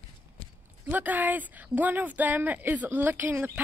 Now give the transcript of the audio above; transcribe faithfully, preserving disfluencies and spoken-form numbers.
Look guys, one of them is licking the